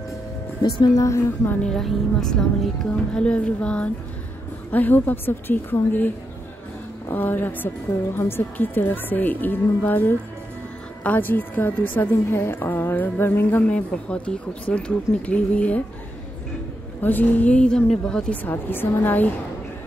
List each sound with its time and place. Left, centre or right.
0.9 s a woman's voice: left
1.6 s a woman's voice: centre
17.0 s a woman's voice: left
18.4 s a woman's voice: left